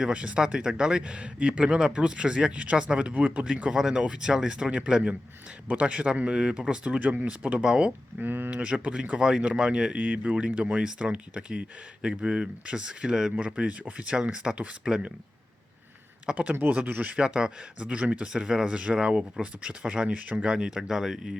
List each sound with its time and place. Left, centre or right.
0.0 s speech: right
0.4 s speech: centre
7.0 s speech: right; by 7.9 s centre
8.2 s speech: right
8.4 s speech: right
16.2 s speech: right
16.8 s speech: right
17.1 s speech: centre